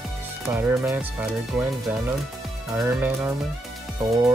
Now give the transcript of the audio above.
Spider-Man, Spider-Gwen, Venom, Iron Man armor, Thor.